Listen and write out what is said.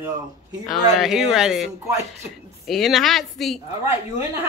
No, he ready. All right, he ready. Some questions. He in the hot seat. All right, you in the